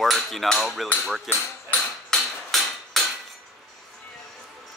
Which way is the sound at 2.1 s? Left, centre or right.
Centre.